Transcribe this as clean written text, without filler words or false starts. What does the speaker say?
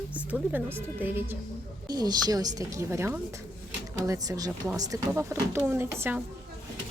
199. І ще ось такий варіант, але це вже пластикова фруктовниця.